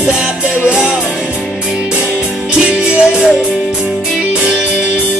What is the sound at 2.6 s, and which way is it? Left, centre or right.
Music, centre.